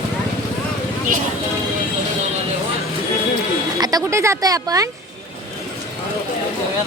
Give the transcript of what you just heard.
आता कुठे जातोय आपण?